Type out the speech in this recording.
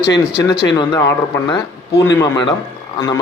Chain, சின்ன chain வந்து order பண்ண பூர்ணிமா மேடம். அந்த.